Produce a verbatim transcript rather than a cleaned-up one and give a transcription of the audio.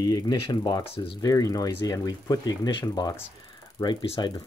The ignition box is very noisy, and we've put the ignition box right beside the